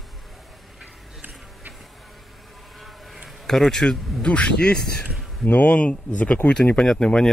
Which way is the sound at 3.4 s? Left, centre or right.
Centre.